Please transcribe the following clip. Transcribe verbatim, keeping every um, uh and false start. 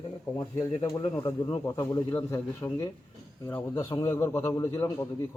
Commercial যেটা বললেন, ওটার জন্য কথা বলেছিলাম স্যারদের সঙ্গে, রাবতদার সঙ্গে একবার কথা বলেছিলাম কত কী।